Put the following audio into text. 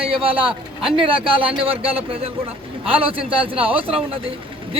ఇవాళ అన్ని రకాల అన్ని వర్గాల ప్రజలు కూడా ఆలోచించాల్సిన అవసరం ఉన్నది.